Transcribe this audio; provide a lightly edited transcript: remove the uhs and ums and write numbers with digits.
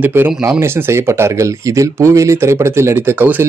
பேரும் நாமினேஷன் செய்யப்பட்டார்கள். இதில் பூவேலி திரைப்படத்தில் நடித்த கௌசல்யா.